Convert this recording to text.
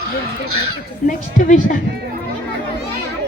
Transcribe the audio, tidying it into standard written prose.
Next విషయం.